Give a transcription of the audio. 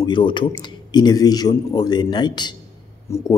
Birooto, in a vision of the night.